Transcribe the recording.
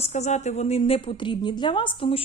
Сказати, вони не потрібні для вас, тому що.